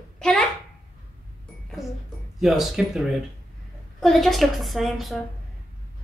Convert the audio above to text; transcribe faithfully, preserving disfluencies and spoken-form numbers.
Can I? Yeah, skip the red. Because it just looks the same, so.